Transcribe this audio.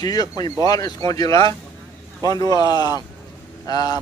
Foi embora, escondi lá. Quando a